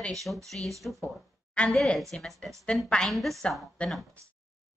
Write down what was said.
Ratio 3:4 and their LCM is this. Then find the sum of the numbers.